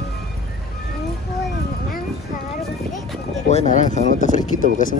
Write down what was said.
Un jugo de naranja, algo fresco. Jugo de naranja, no está fresquito porque hace